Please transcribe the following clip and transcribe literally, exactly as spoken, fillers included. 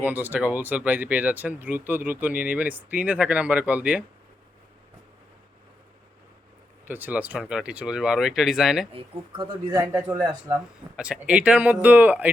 পঞ্চাশ টাকা হোলসেল প্রাইসে পেয়ে যাচ্ছেন। দ্রুত দ্রুত নিয়ে নেবেন স্ক্রিনে থাকা নাম্বারে কল দিয়ে। এটা হচ্ছে লাস্ট ওয়ান কালারটি। চলে যাবো আরও একটা ডিজাইনে। এই কুখ্যাত ডিজাইনটা চলে আসলাম। আচ্ছা, এইটার মধ্যে।